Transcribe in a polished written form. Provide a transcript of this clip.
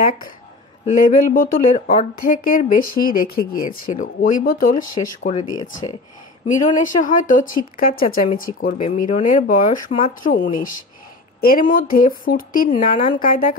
এক লেবেল বোতলের অর্ধেকের বেশি রেখে গিয়েছিল, ওই বোতল শেষ করে দিয়েছে। মিরন এসে হয়তো চিৎকার চেঁচামেচি করবে। মিরনের বয়স মাত্র 19। এর মধ্যে ফুর্তির নানান কায়দা।